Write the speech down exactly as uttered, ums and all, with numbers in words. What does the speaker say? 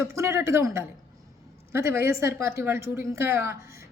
చెప్పుకునేటట్టుగా ఉండాలి. లేకపోతే వైఎస్ఆర్ పార్టీ వాళ్ళు చూడు ఇంకా.